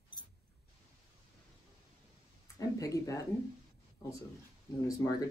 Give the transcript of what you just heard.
I'm Peggy Batten, also known as Margaret.